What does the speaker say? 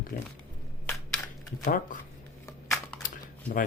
І так, давайте.